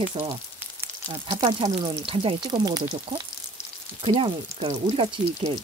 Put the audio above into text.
해서 밥 반찬으로는 간장에 찍어 먹어도 좋고, 그냥 우리같이 이렇게.